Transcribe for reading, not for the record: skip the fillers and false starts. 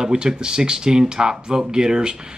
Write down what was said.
We took the 16 top vote getters.